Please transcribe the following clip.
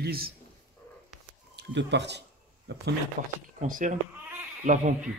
Deux parties. La première partie qui concerne l'avant-pied.